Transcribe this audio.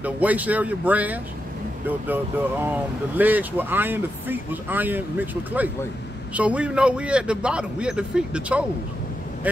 The waist area brass, the legs were iron, the feet was iron mixed with clay. So we know we at the bottom, we at the feet, the toes.